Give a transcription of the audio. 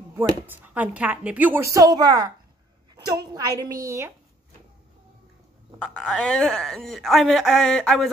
Weren't on catnip. You were sober. Don't lie to me. I was.